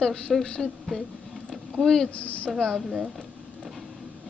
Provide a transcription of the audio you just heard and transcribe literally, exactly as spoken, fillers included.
Там шуршит ты. Курица сраная.